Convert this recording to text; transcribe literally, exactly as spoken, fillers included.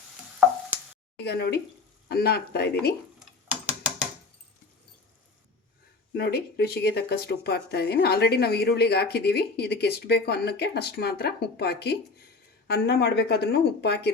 ಈಗ ನೋಡಿ, ಅನ್ನ ಹಾಕ್ತಾಯಿದ್ದೀನಿ. ನೋಡಿ, ರುಚಿಗೆ ತಕ್ಕಷ್ಟು ಉಪ್ಪು ಹಾಕ್ತಾಯಿದ್ದೀನಿ. ಆಲ್ರೆಡಿ ನಾವು ಈರುಳ್ಳಿಗೆ ಹಾಕಿದ್ದೀವಿ. ಇದಕ್ಕೆ ಎಷ್ಟು ಬೇಕೋ ಅನ್ನಕ್ಕೆ ಅಷ್ಟು ಮಾತ್ರ ಉಪ್ಪು ಹಾಕಿ. ಅನ್ನ ಮಾಡಬೇಕಾದ್ರೂ ಉಪ್ಪು ಹಾಕಿ.